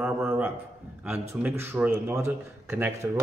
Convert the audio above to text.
Rubber wrap, and to make sure you not connect.